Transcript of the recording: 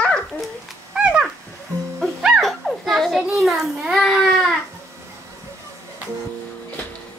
Da, Selina mea!